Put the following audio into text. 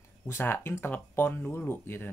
Usahain telepon dulu gitu.